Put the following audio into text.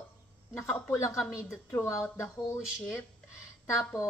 Nakaupo lang kami throughout the whole ship. Tapos,